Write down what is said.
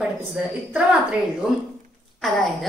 പഠിപ്പിച്ചത്? ഇത്ര മാത്രമേ ഉള്ളൂ. അതായത്